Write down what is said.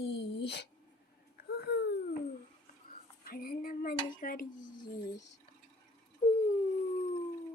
후후. 바나나 마니가리. 후.